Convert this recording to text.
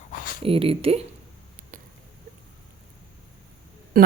ಈ ರೀತಿ.